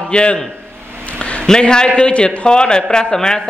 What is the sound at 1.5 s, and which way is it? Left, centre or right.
A man's voice, left.